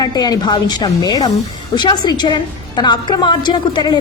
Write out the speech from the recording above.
అని భావించిన మేడం ఉషశ్రీ చరణ్ తన అక్రమార్జనకు తెరలే.